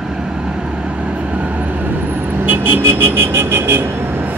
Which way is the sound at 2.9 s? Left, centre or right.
Right.